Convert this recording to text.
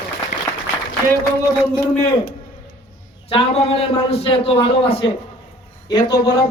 সে বঙ্গবন্ধুর মেয়ে, চা বাগানের মানুষ এত ভালোবাসে, এত বড়।